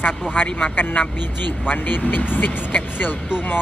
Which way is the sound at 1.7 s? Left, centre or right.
Left.